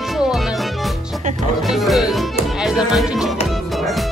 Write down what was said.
Şu olanlar Her zamanki kimi.